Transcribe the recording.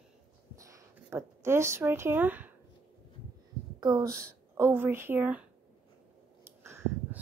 But this right here goes over here.